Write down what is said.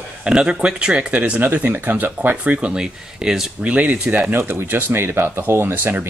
Another quick trick that is another thing that comes up quite frequently is related to that note that we just made about the hole in the center being.